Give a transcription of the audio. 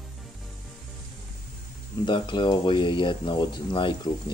Dakle, ovo je jedna od najkrupnijih